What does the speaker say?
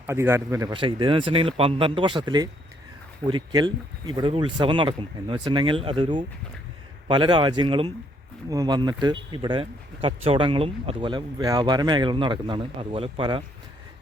അധികാരത്തിൽ തന്നെ. പക്ഷേ ഇതെന്ന് വെച്ചിട്ടുണ്ടെങ്കിൽ 12 വർഷത്തിൽ ഒരിക്കൽ ഇവിടെ ഒരു ഉത്സവം നടക്കും. എന്ന് വെച്ചിട്ടുണ്ടെങ്കിൽ അതൊരു പല രാജ്യങ്ങളും വന്നിട്ട് ഇവിടെ കച്ചവടങ്ങളും അതുപോലെ വ്യാപാര മേഖലകളും നടക്കുന്നതാണ്. അതുപോലെ പല